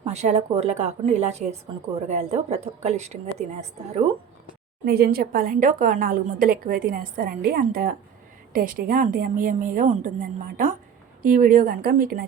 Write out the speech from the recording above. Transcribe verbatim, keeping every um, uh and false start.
మసాలా కూరలు కాకుండా ఇలా చేసుకున్న కూరగాయలతో ప్రతి ఒక్కరు ఇష్టంగా తినేస్తారు. నిజం చెప్పాలంటే ఒక నాలుగు ముద్దలు ఎక్కువే తినేస్తారండి, అంత టేస్టీగా అంత యమ్మీ యమ్మీగా ఉంటుందన్నమాట. ఈ వీడియో కనుక మీకు నచ్చితే.